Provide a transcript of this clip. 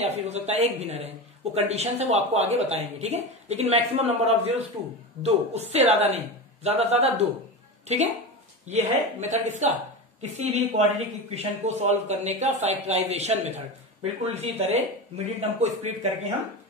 या फिर हो सकता है एक भी ना रहे, वो कंडीशन है वो आपको आगे बताएंगे, ठीक है। लेकिन maximum number of zeros 2, 2, उससे ज्यादा नहीं, ज्यादा से ज्यादा 2, ठीक है। ये है मेथड किसका, किसी भी क्वाड्रेटिक इक्वेशन को सॉल्व करने का फैक्टराइजेशन मेथड। बिल्कुल इसी तरह मिडिल टर्म को स्प्लिट करके हम